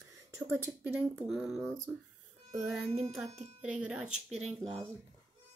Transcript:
Çok açık bir renk bulmam lazım. Öğrendiğim taktiklere göre açık bir renk lazım.